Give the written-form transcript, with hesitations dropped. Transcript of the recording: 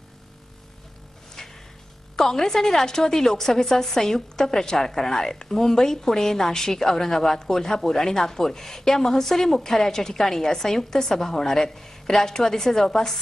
काँग्रेस आणि राष्ट्रवादी लोकसभेचा संयुक्त प्रचार करणार आहेत. मुंबई, पुणे, नाशिक, औरंगाबाद, कोल्हापूर आणि नागपूर या महसुली मुख्यालयाच्या ठिकाणी या संयुक्त सभा होणार आहेत. राष्ट्रवादीचे जवळपास